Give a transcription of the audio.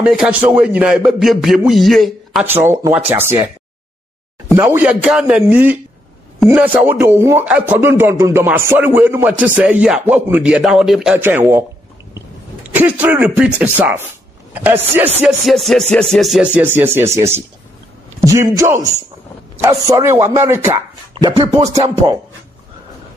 Meka kyerɛ wo nyinaa, ɛbɛbiebie mu yie akyerɛ wo na wate aseɛ. Na woyɛ Ghana ni na sɛ wode wo ho ɛkɔdondɔndondɔm asɔre wei no mu ɛte saa yi a, woahunu deɛ ɛda hɔ de ɛtwɛn wɔ. History repeats itself. Asiesiesiesiesiesiesiesiesiesiesi. Jim Jones ɛsɔre wɔ America, the People's Temple.